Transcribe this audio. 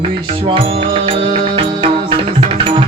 विश्वास.